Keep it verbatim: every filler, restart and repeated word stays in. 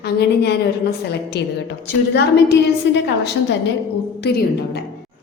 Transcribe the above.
അങ്ങനെ ഞാൻ ഒരെണ്ണം സെലക്ട് ചെയ്തു കേട്ടോ. ചുരിദാർ മെറ്റീരിയൽസിന്റെ കളക്ഷൻ തന്നെ ഒത്തിരി ഉണ്ട് അവിടെ.